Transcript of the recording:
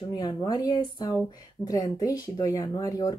1 ianuarie sau între 1 și 2 ianuarie, ori.